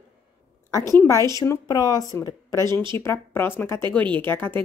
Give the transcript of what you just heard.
Aqui embaixo no próximo, pra gente ir pra próxima categoria, que é a categoria.